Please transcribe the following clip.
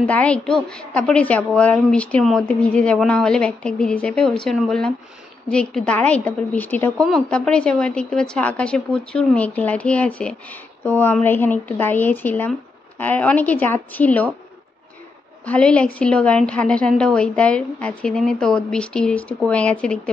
দাঁড়া একটু, তারপরে যাবো, কারণ বৃষ্টির মধ্যে ভিজে যাবো, না হলে ব্যাগ ট্যাগ ভিজে যাবে। ওর জন্য বললাম যে একটু দাঁড়াই, তারপর বৃষ্টিটা কমুক, তারপরে যাবো। আর দেখতে পাচ্ছ আকাশে প্রচুর মেঘলা, ঠিক আছে। তো আমরা এখানে একটু দাঁড়িয়েছিলাম, আর অনেকে যাচ্ছিল, ভালোই লাগছিলো, কারণ ঠান্ডা ঠান্ডা ওয়েদার আজকে দিনে। তো বৃষ্টি বৃষ্টি কমে গেছে দেখতে।